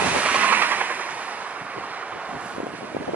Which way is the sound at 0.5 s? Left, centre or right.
Right.